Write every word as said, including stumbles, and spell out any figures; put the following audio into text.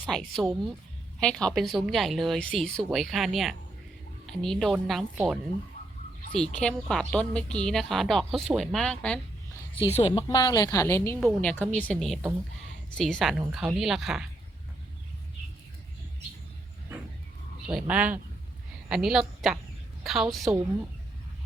ใส่ซุ้มให้เขาเป็นซุ้มใหญ่เลย สีสวยค่ะเนี่ย อันนี้โดนน้ำฝน สีเข้มกว่าต้นเมื่อกี้นะคะ ดอกเขาสวยมากนะ สีสวยมากๆเลยค่ะ Raining Blue เนี่ยเขามีเสน่ห์ตรงสีสันของเขานี่แหละค่ะ สวยมาก อันนี้เราจัดเข้าซุ้ม